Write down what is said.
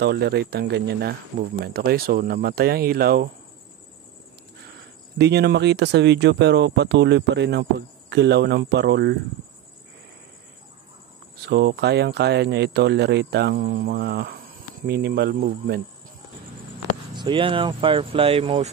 Tolerate ang ganyan na movement. Okay, so namatay ang ilaw. Hindi nyo na makita sa video pero patuloy pa rin ang paggalaw ng parol. So kayang-kaya niya i-tolerate ang mga minimal movement. So yan ang Firefly motion.